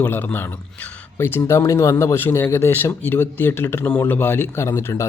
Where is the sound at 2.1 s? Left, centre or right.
Left.